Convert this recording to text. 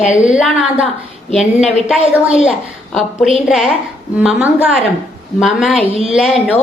எல்லாம் நான் தான், என்னை விட்டால் எதுவும் இல்லை அப்படின்ற மமங்காரம், மம இல்லை நோ.